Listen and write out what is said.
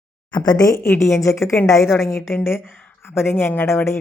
അപ്പോൾ ദേ ഇടിയഞ്ചക്കൊക്കെ ഉണ്ടായി തുടങ്ങിയിട്ടുണ്ട്. അപ്പോൾ ദേ ഞങ്ങളുടെ അവിടെ.